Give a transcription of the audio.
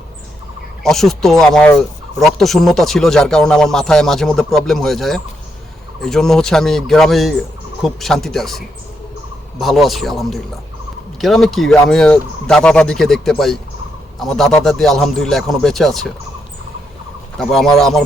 অসুস্থ, আমার রক্ত শূন্যতা ছিল, যার কারণে আমার মাথায় মাঝে মধ্যে প্রবলেম হয়ে যায়। এই জন্য হচ্ছে আমি গ্রামেই খুব শান্তিতে আছি, ভালো আছি আলহামদুলিল্লাহ। গ্রামে কি আমি দাদা দাদিকে দেখতে পাই, আমার দাদা দাদি আলহামদুলিল্লাহ এখনও বেঁচে আছে। তারপর আমার আমার।